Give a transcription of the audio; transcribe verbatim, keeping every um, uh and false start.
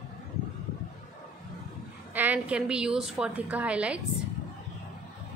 and can be used for thicker highlights.